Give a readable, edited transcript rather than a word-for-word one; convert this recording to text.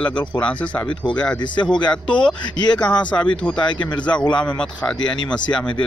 अगर कुरान से साबित हो गया, हदीस से हो गया, तो ये कहाँ साबित होता है कि मिर्ज़ा ग़ुलाम अहमद क़ादियानी मसीह महदी?